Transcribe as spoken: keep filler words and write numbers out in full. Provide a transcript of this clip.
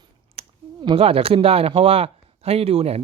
มันก็อาจจะขึ้นได้นะ เพราะว่าถ้าให้ดูเนี่ย